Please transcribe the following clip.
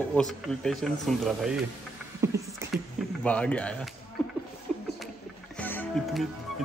Auscultation सुन रहा था ये, इसकी भाग आया। इतनी।